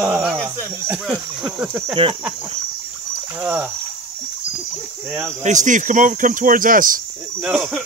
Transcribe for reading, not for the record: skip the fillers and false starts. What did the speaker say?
Here. Hey, Steve, come over, come towards us. No.